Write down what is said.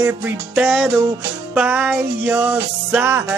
Every battle by your side.